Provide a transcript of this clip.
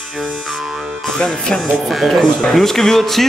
Fjern, fjern. Nu skal vi ud og tisse.